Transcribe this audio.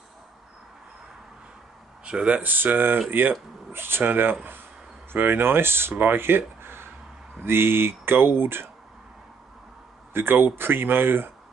So that's, yep, it's turned out very nice, like it. The gold Premo.